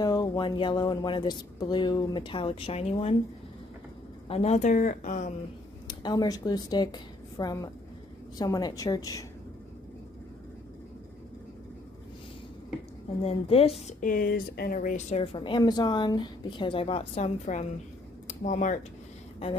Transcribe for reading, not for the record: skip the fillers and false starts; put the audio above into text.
One yellow and one of this blue metallic shiny one. Another Elmer's glue stick from someone at church. And then this is an eraser from Amazon because I bought some from Walmart. And